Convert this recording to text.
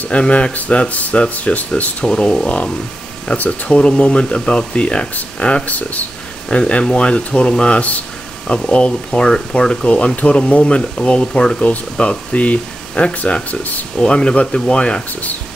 Mx, that's just this total, that's a total moment about the x-axis, and my is the total mass of all the total moment of all the particles about the x-axis, well, I mean about the y-axis.